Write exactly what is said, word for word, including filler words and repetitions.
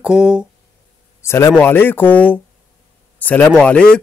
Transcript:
سلام عليكم، سلام عليكم.